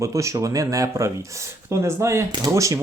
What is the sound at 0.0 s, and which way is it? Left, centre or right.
Speech, right.